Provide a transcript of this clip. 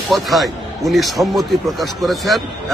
কথায় উনি সম্মতি প্রকাশ করেছেন।